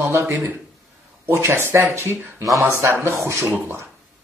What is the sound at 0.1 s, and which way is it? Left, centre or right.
A man's voice, right.